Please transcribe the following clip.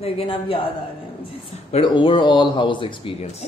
लेकिन अब याद आ रहे हैं मुझे सब। But overall, how was the experience?